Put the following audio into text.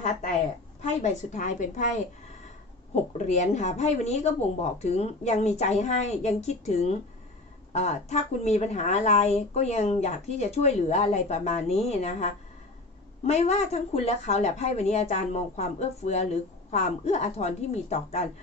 คะแต่ไพ่ใบสุดท้ายเป็นไพ่6เหรียญค่ะไพ่วันนี้ก็บ่งบอกถึงยังมีใจให้ยังคิดถึง ถ้าคุณมีปัญหาอะไรก็ยังอยากที่จะช่วยเหลืออะไรประมาณนี้นะคะ ไม่ว่าทั้งคุณและเขาแหละไพ่วันนี้อาจารย์มองความเอื้อเฟื้อหรือความเอื้ออาทรที่มีต่อกัน